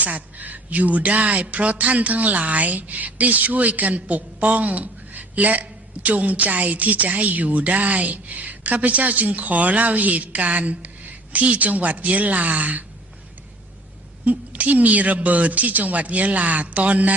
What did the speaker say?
ษัตริย์อยู่ได้เพราะท่านทั้งหลายได้ช่วยกันปกป้อง และจงใจที่จะให้อยู่ได้ ข้าพเจ้าจึงขอเล่าเหตุการณ์ ที่จังหวัดยะลา ที่มีระเบิดที่จังหวัดยะลาตอนนั้น